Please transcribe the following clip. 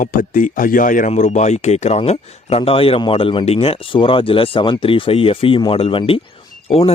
45,000 ரூபாய் கேட்குறாங்க. 2000 மாடல் வண்டிங்க. ஸ்வராஜில் 735 FE model வண்டி. ஓனர்.